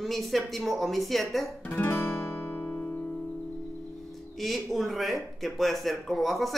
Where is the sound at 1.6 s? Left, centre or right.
Left.